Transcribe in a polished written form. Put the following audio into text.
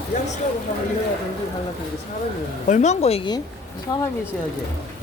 약속을 하면 이래야 된다 하려고 하는데 사람이 없네. 얼마인 거 이게? 사람이 있어야지.